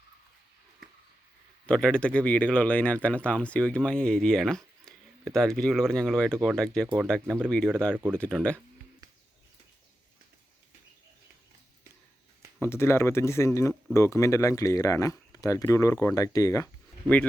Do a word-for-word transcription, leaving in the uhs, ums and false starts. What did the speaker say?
തൊട്ടടുത്തൊക്കെ വീടുകളുള്ളതിനാൽ തന്നെ താമസയോഗ്യമായ ഏരിയയാണ്. താല്പര്യമുള്ളവർ ഞങ്ങളുമായിട്ട് കോൺടാക്ട് ചെയ്യുക. കോൺടാക്ട് നമ്പർ വീഡിയോയുടെ താഴെ കൊടുത്തിട്ടുണ്ട്. മൊത്തത്തിൽ അറുപത്തഞ്ച് സെൻറ്റിനും ഡോക്യുമെന്റ് എല്ലാം ക്ലിയറാണ്. താല്പര്യമുള്ളവർ കോൺടാക്ട് ചെയ്യുക. വീട്ടിൽ.